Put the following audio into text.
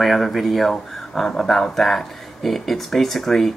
My other video about that. It's basically.